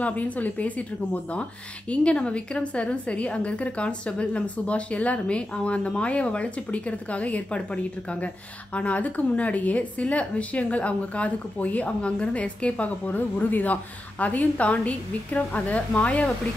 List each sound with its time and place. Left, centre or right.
0.0 s a woman's voice: left